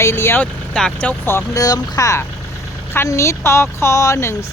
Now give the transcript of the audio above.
เลี้ยวจากเจ้าของเดิมค่ะ คันนี้ตค.